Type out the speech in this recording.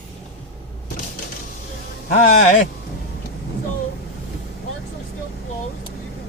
Hi. So parks are still closed, but you can